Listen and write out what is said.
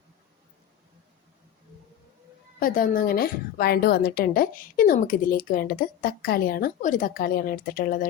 അപ്പോൾ അതൊന്നങ്ങനെ വഴണ്ട് വന്നിട്ടുണ്ട്. ഇനി നമുക്കിതിലേക്ക് വേണ്ടത് തക്കാളിയാണ്. ഒരു തക്കാളിയാണ് എടുത്തിട്ടുള്ളത്.